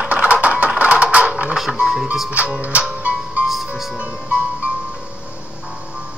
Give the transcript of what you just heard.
I should have played this before. This is the first level though.